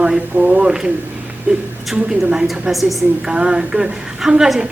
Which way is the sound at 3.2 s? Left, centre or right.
Centre.